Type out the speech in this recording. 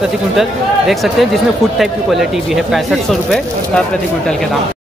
प्रति क्विंटल देख सकते हैं, जिसमें फुट टाइप की क्वालिटी भी है, 6500 रुपये प्रति क्विंटल के दाम।